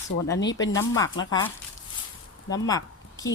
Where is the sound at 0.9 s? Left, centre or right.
Centre.